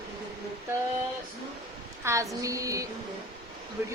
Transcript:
तर आज मी व्हिडिओ.